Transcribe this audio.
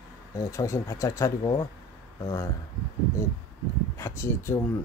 정신 바짝 차리고 밭이 좀.